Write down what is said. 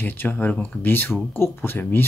아시겠죠? 여러분 그 미수 꼭 보세요. 미수.